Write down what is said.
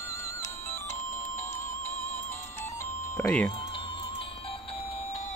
Tá aí.